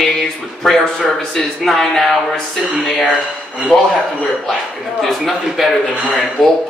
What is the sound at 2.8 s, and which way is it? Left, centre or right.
Speech, centre.